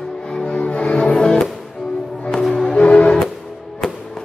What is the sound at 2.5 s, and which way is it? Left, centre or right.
Music, centre.